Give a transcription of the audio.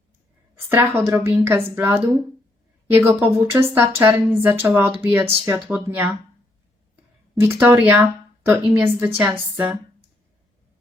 Strach odrobinkę zbladł, jego powłóczysta czerń zaczęła odbijać światło dnia. Wiktoria to imię zwycięzcy.